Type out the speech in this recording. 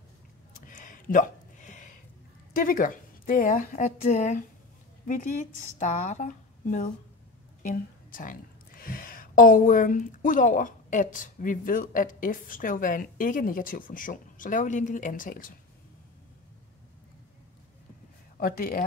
Nå, det vi gør, det er, at vi lige starter med en tegning. Og udover at vi ved, at f skal jo være en ikke-negativ funktion, så laver vi lige en lille antagelse. Og det er,